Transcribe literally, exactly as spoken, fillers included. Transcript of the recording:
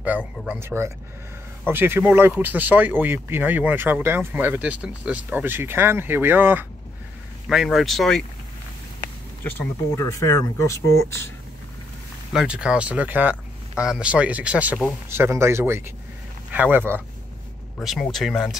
Bell, we'll run through it. Obviously, if you're more local to the site, or you you know you want to travel down from whatever distance, there's obviously you can. Here we are, main road site, just on the border of Fareham and Gosport. Loads of cars to look at, and the site is accessible seven days a week. However, we're a small two-man